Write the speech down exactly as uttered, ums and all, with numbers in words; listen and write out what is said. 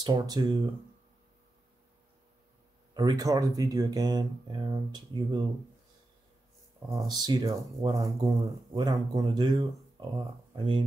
Start to record the video again, and you will uh, see that what I'm going what I'm gonna do. Uh, I mean.